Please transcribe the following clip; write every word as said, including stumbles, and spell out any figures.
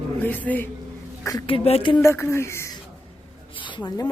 Guys, cricket bat ഉണ്ടാക്കണ guys. നല്ല.